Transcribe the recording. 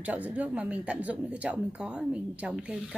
Chậu giữ nước mà mình tận dụng những cái chậu mình có, mình trồng thêm cây.